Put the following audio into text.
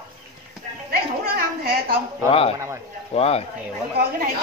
Lấy hũ đó không thè Tùng? Quá rồi. Quá rồi. Nhiều lắm. Còn cái này.